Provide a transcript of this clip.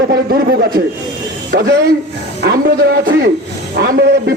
দুর্ভোগ আছে। কাজেই আমরা যারা আছি, আমরা।